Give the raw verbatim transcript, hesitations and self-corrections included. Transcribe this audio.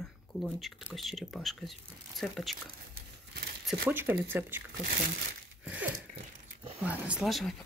Кулончик такой с черепашкой. Цепочка. Цепочка или цепочка, как там? Ладно, слаживай.